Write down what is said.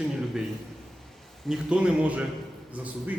Людей ніхто не може засудити.